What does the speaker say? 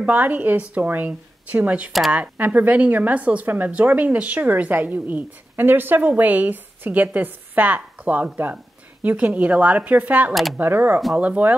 Your body is storing too much fat and preventing your muscles from absorbing the sugars that you eat. And there are several ways to get this fat clogged up. You can eat a lot of pure fat like butter or olive oil.